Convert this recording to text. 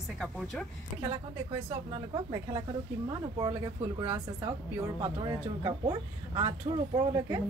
কাপোৰযোৰ। মেখেলাখন দেখুৱাইছো আপোনালোকক। মেখেলাখনো কিমান ওপৰলৈকে ফুল কৰা আছে চাওক। পিয়ৰ পাটৰ এযোৰ কাপোৰ, আঁঠুৰ ওপৰলৈকে।